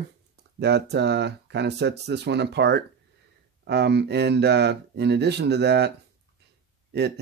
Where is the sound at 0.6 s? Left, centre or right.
Right.